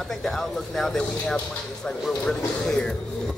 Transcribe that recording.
I think the outlook now that we have on it is like we're really prepared.